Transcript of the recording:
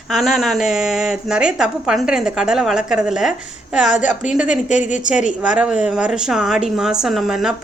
ஆனால் நான் நிறைய தப்பு பண்ணுறேன் இந்த கடலை வளர்க்குறதுல. அது அப்படின்றது எனக்கு தெரியுது. சரி, வர வருஷம் ஆடி மாதம் நம்ம என்ன